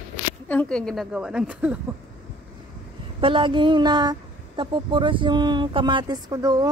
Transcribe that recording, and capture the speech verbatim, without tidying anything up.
Yan kaya ginagawa ng dalawa. Palagi na tapupuros yung kamatis ko doon.